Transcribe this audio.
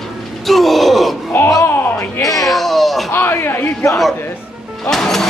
Oh, yeah. Oh, yeah, you got this. Oh.